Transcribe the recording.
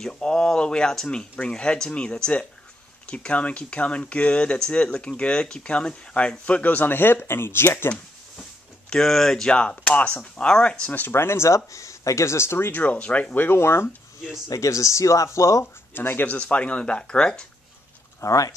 You all the way out to me. Bring your head to me. That's it. Keep coming, keep coming. Good. That's it. Looking good. Keep coming. All right, foot goes on the hip and eject him. Good job. Awesome. All right, so Mr. Brendan's up. That gives us three drills, right? Wiggle worm. Yes, sir. That gives us Silat flow, and that gives us fighting on the back, correct? All right.